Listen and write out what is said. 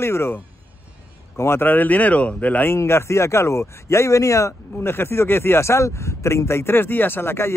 Libro, Cómo atraer el dinero, de Laín García Calvo. Y ahí venía un ejercicio que decía: sal 33 días a la calle.